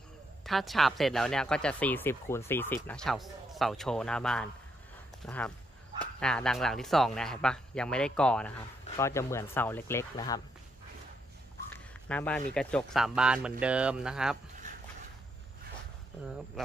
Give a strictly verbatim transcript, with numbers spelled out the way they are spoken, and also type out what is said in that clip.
ถ้าฉาบเสร็จแล้วเนี่ยก็จะ สี่สิบคูณสี่สิบ นะเสาเสาโชว์หน้าบ้าน นะครับ อ่าดังหลังที่สองนะเห็นปะยังไม่ได้ก่อนะครับ ก็จะเหมือนเสาเล็กๆนะครับ หน้าบ้านมีกระจกสามบานเหมือนเดิมนะครับ เออ